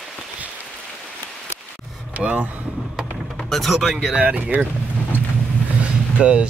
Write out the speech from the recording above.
Well, let's hope I can get out of here, because